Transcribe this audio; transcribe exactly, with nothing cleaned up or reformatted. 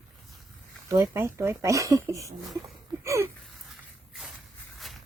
ตัวไปตัวไป